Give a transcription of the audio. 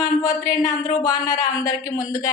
143 అండి. అందరూ బాగున్నారా? అందరికీ ముందుగా.